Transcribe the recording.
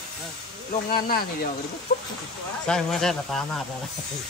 ลงงานหน้านี่เดียวก็ ใส่หัวแท้ละปลามาดอะไร